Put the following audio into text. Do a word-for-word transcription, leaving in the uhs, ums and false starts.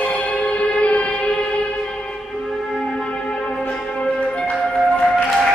(no speech)